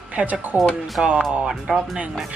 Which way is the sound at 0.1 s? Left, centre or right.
Right.